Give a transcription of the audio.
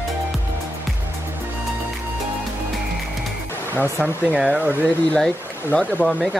Now something I already like a lot about Mecca.